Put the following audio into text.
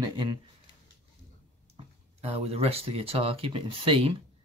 It in with the rest of the guitar, keeping it in theme.